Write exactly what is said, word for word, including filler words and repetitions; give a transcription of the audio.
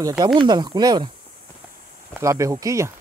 Aquí abundan las culebras, las bejuquillas.